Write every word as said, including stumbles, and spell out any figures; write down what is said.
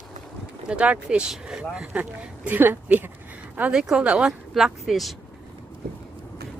The dark fish. Tilapia. How they call that one? Black fish.